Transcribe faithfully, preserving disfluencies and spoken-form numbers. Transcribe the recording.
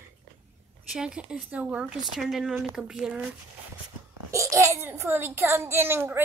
Check if the work is turned in on the computer. It hasn't fully come in and.